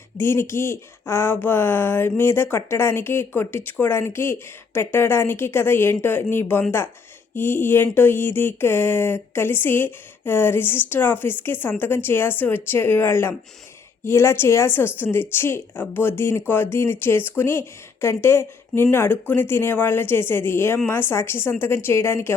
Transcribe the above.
దీనికి మీద కొట్టడానికి, కొట్టించుకోవడానికి, పెట్టడానికి కదా. ఏంటో నీ బొంద. ఏంటో ఇది కలిసి రిజిస్టర్ ఆఫీస్కి సంతకం చేయాల్సి వచ్చేవాళ్ళం. ఇలా చేయాల్సి వస్తుంది. ఛీ, అబ్బో! దీన్ని చేసుకుని కంటే నిన్ను అడుక్కుని తినేవాళ్ళ చేసేది. ఏమ్మా, సాక్షి సంతకం చేయడానికి.